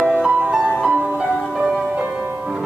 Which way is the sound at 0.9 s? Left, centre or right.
Right.